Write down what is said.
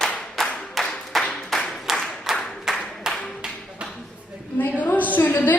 Найдорожчою людиною.